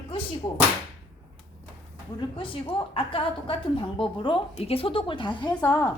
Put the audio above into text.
끄시고 물을 끄시고 아까와 똑같은 방법으로 이게 소독을 다 해서.